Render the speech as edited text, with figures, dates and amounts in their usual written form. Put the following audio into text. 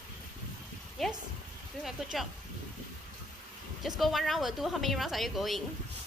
Yes, doing a good job. Just go one round will do. How many rounds are you going?